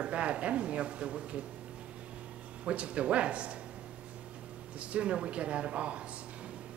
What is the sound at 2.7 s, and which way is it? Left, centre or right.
Speech, right.